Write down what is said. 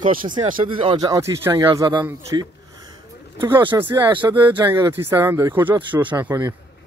کارشناسی ارشد آتیش جنگل زدن چی؟ تو کارشناسی ارشد جنگل آتیش زدن داری، کجا آتیش روشن کنیم؟